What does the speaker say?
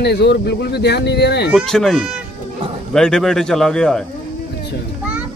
इस ओर बिल्कुल भी ध्यान नहीं दे रहे हैं। कुछ नहीं, बैठे बैठे चला गया है। अच्छा।